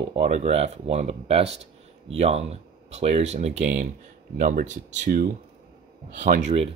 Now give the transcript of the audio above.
Autograph, one of the best young players in the game, numbered to 200.